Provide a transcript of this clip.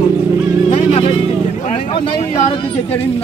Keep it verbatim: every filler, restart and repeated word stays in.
نہیں، میں کہیا نہیں، اوہ نہیں یار، جیہڑی۔